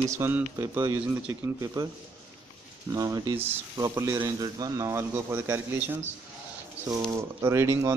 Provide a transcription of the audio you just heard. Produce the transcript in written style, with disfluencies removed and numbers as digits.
This one paper, using the checking paper. Now it is properly arranged one. Now I'll go for the calculations. So reading on.